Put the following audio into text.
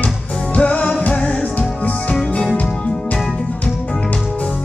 Love has the best of me.